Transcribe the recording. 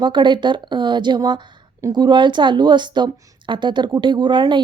गावाकडे तर जेव्हा गुऱ्हाळ चालू असतं, आता तर कुठे गुऱ्हाळ नाही.